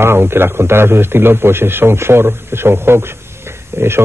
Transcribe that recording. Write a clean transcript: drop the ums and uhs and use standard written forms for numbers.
Aunque las contara a su estilo, pues son Ford, son Hawks, son